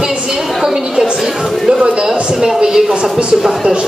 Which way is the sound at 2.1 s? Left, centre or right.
Centre.